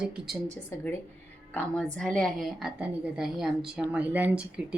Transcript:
किचनचे सगळे कामं झाले आहे. आता निघत आहे आमच्या महिलांची किटी.